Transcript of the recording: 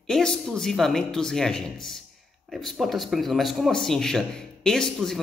Exclusivamente dos reagentes. Aí você pode estar se perguntando, mas como assim, Chan? Exclusivamente